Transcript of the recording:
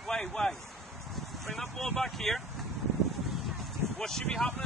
Why? Bring that ball back here. What should be happening?